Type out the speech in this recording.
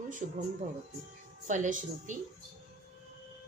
शुभम भवतु. फलश्रुती.